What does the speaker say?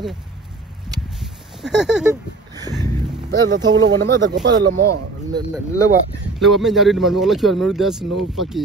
ဘဲလၢထီဘိလီၤဝဲနမ့ၢ်တကိးပာ်လီၤမး, လၢဝဲမဲာ်ညါဒ်နမၤမ့ၢ်လၢခံမ့ၢ် there's no fucking.